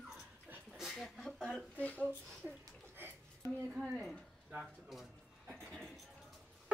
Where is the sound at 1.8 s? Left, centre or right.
Centre.